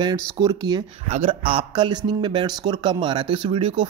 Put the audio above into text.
Band score किए हैं। अगर आपका लिसनिंग में बैंड स्कोर कम आ रहा है तो इस वीडियो को।